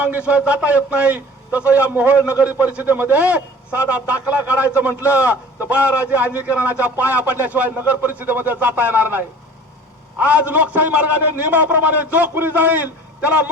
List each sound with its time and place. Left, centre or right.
0.0 s a man's voice: centre